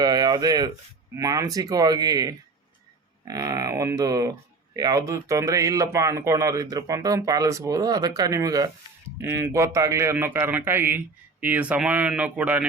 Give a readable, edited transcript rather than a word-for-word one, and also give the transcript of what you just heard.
ಯಾವುದೇ ಮಾನಸಿಕವಾಗಿ ಒಂದು ಯಾವುದು ತೊಂದರೆ ಇಲ್ಲಪ್ಪ ಅನ್ಕೊಳೋರು ಇದ್ರಪ್ಪ ಅಂತ ಪಾಲಿಸ್ಬೋದು. ಅದಕ್ಕೆ ನಿಮ್ಗೆ ಗೊತ್ತಾಗಲಿ ಅನ್ನೋ ಕಾರಣಕ್ಕಾಗಿ ಈ ಸಮಯವನ್ನು ಕೂಡ.